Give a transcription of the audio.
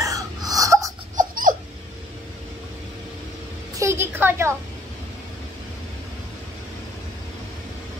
되게 커져.